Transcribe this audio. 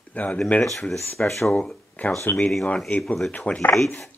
The minutes for the special council meeting on April the 28th.